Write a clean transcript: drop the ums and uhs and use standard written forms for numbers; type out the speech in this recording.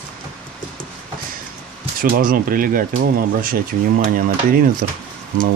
Все должно прилегать ровно. Обращайте внимание на периметр, на